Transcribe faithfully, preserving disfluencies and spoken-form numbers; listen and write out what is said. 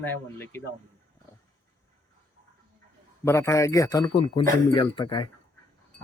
नाही म्हणलं की जाऊन. बरं, आता घेताना कोण कोण तुम्ही गेलता काय?